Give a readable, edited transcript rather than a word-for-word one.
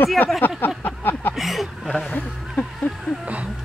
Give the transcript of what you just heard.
Деда.